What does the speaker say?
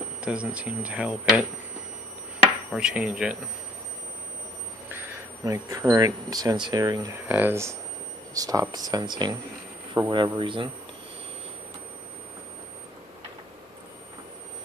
Doesn't seem to help it or change it. My current sensing has stopped sensing for whatever reason.